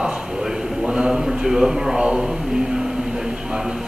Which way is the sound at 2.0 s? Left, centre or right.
Right.